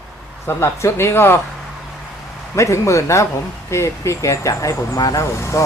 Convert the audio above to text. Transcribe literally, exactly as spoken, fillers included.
สำหรับชุดนี้ก็ ไม่ถึงหมื่นนะผมที่พี่แกจัดให้ผมมานะผมก็